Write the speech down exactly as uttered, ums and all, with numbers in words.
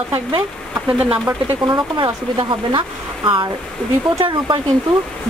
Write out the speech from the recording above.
থাকবে, আপনাদের নাম্বার পেতে কোনো রকমের অসুবিধা হবে না। আর রিপোর্টার রূপার কিন্তু।